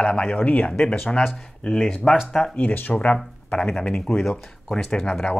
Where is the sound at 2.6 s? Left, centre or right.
Left.